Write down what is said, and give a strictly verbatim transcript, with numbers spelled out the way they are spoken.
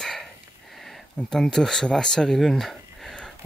Und dann durch so Wasserrillen.